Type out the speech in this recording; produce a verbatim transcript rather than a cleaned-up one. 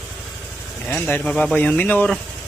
Ayan, dahil mababa yung minor.